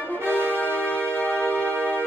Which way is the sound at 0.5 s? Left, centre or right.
Left.